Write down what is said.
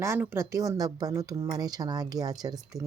ನಾನು ಪ್ರತಿಯೊಂದು ಹಬ್ಬನೂ ತುಂಬಾ ಚೆನ್ನಾಗಿ ಆಚರಿಸ್ತೀನಿ.